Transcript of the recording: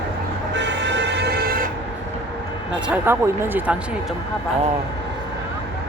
나 잘 가고 있는지 당신이 좀 봐봐. 아.